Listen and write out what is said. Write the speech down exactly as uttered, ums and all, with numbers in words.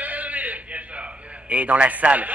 Et dans la salle.